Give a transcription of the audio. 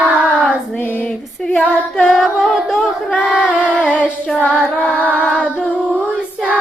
Праздник, святе Водохреща, радуйся.